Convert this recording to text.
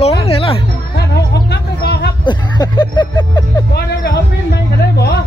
ลงเนี่ยล่ะ ท่านเอากลับไปก่อนครับ บ่ เดี๋ยวเอาปิ้นไปก็ได้บ่